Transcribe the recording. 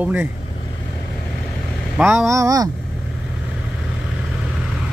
มนี่ มามามา